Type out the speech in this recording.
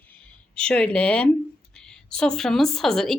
Şöyle soframız hazır.